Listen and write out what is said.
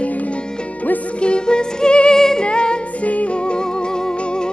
Whiskey, whiskey, Nancy, oh.